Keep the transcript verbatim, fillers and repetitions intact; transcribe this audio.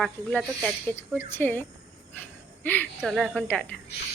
পাখিগুলো তো catch catch করছে। চলো এখন টাটা।